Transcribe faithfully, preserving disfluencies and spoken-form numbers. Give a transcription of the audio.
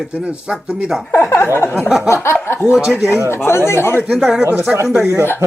드는 싹 듭니다. 구호체제. 선생님. 마음에 든다 해놓고 싹 든다 이게.